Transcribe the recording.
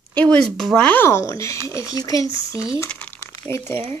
It was brown, if you can see right there.